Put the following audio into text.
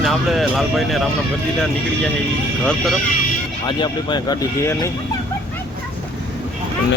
આપણે લાલભાઈને રામ રામ કરી દીધા, નીકળી ગયા છે એ ઘર તરફ. આજે આપણી પાસે ગાડી છે નહીં અને.